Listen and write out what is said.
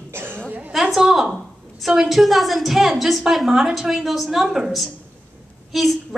That's all. So in 2010, just by monitoring those numbers, he's